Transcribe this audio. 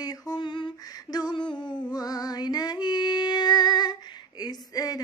هم دموع عينيا. اسأل.